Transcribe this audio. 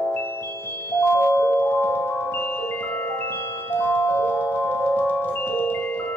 (no speech)